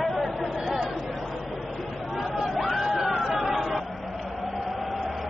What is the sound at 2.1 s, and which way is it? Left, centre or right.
Chatter, centre.